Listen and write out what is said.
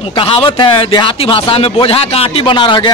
कहावत है देहाती भाषा में, बोझा का आटी बना रह गया।